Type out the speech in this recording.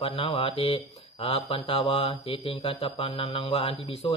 Pannavāti. Appantā vā cetiṃ kaccappannaṃ vā antiviso.